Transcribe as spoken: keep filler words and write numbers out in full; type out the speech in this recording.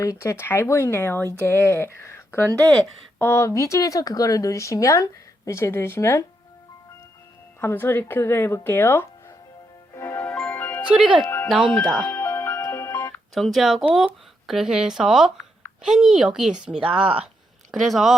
이제 잘 보이네요, 이제. 그런데 어, 뮤직에서 그거를 누르시면, 뮤직 누르시면 한번 소리 크게 해볼게요. 소리가 나옵니다. 정지하고 그렇게 해서 펜이 여기 있습니다. 그래서.